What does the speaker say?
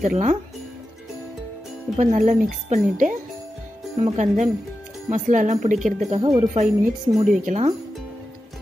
சேர்த்துடலாம். இப்போ நல்லா மிக்ஸ் பண்ணிவிட்டு நமக்கு அந்த மசாலாலாம் பிடிக்கிறதுக்காக ஒரு 5 மினிட்ஸ் மூடி வைக்கலாம்.